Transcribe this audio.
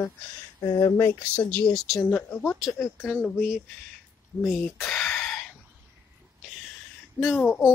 make suggestion. What can we make? Now.